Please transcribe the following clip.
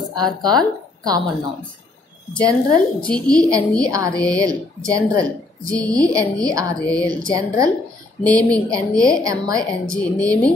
Are called common nouns. General, GENERAL, general, GENERAL, general, naming, NAMING, naming.